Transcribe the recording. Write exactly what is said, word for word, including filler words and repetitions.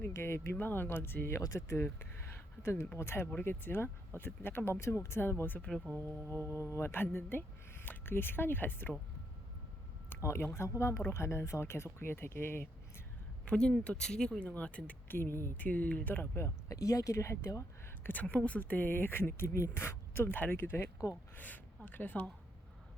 게 민망한 건지 어쨌든 하여튼 뭐 잘 모르겠지만 어쨌든 약간 멈칫멈칫하는 모습을 보, 봤는데 그게 시간이 갈수록 어, 영상 후반부로 가면서 계속 그게 되게 본인도 즐기고 있는 것 같은 느낌이 들더라고요. 그러니까 이야기를 할 때와 그 장풍 쏠 때의 그 느낌이 또 좀 다르기도 했고, 아, 그래서.